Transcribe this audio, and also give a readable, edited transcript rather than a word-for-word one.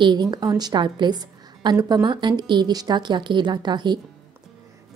Airing on Star Plus, Anupamaa and Yeh Rishta Kya Kehlata Hai.